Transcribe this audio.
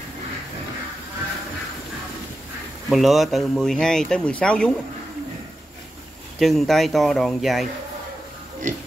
Mình lựa từ 12 tới 16 vú. Chân tay to đòn dài.